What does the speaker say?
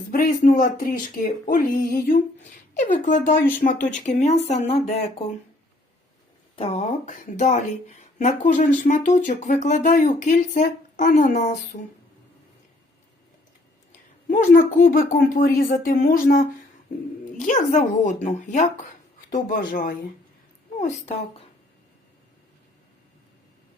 Збризнула трішки олією і викладаю шматочки м'яса на деко. Так, далі на кожен шматочок викладаю кільце ананасу. Можна кубиком порізати, можна як завгодно, як хто бажає. Ось так.